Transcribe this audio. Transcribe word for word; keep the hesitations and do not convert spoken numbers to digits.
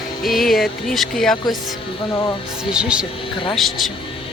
І трішки якось воно свіжіше, краще.